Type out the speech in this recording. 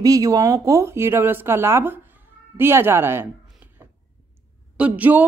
भी युवाओं को ईडब्ल्यूएस का लाभ दिया जा रहा है। तो जो